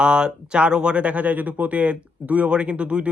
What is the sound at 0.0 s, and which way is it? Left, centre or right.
Speech, centre.